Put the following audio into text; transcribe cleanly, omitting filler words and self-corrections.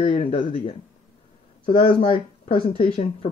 And does it again. So that is my presentation for